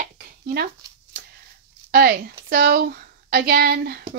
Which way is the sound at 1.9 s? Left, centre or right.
Right.